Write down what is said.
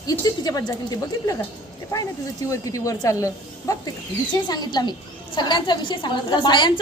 इतकी तिच्या जातील ते बघितलं का? ते पाय ना तुझं चिवर किती वर चाललं बघ. ते विषय सांगितला मी, सगळ्यांचा विषय सांगितला बायांचा.